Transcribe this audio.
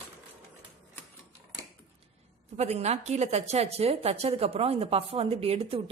இப்போ பார்த்தீங்கன்னா கீழே தச்சாச்சு. தச்சதுக்கப்புறம் இந்த பஃப் வந்து இப்படி எடுத்து விட்டு.